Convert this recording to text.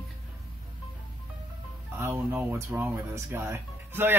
I don't know what's wrong with this guy. So yeah.